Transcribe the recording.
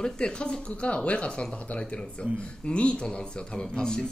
れって家族が、親がちゃんと働いてるんですよ。ニートなんですよ、多分パッシー。